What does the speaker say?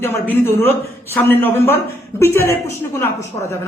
আমার বিনীত অনুরোধ, সামনের নভেম্বর বিচারের প্রশ্নে কোনো আপোষ করা যাবে না।